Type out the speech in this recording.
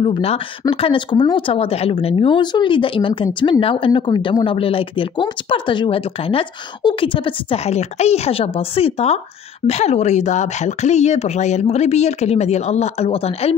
لبنى من قناتكم المتواضعة لبنى نيوز، واللي دائما كنتمناو انكم تدعمونا ب les likes ديالكم، تبارطاجيو هذه القناة وكتابه التعاليق، اي حاجة بسيطة بحال وريضه، بحال قليب، الراية المغربية، الكلمة ديال الله، الوطن.